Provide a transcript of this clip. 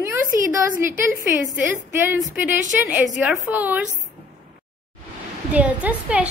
You see those little faces, their inspiration is your force. There's a special